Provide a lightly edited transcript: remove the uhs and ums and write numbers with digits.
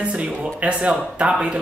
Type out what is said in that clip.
Density of SL